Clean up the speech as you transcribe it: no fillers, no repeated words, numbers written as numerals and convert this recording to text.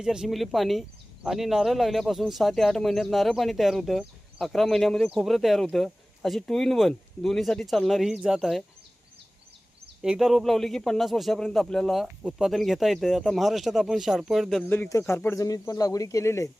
400 milli पाणी आणि नारळ लागल्यापासून 6 ते 8 महिन्यात नारळ पाणी तयार होतं, 11 महिन्यामध्ये खोबरं तयार होतं. अशी 2 in 1 दोन्हीसाठी चालणारी ही जात आहे. एकदा रोप लावली की 50 वर्षापर्यंत आपल्याला उत्पादन घेता येतं. आता महाराष्ट्रात आपण शारपट, दलदलयुक्त खारपट जमिनीत पण लागवडी केलेली आहे.